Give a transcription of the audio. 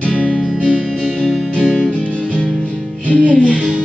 Here.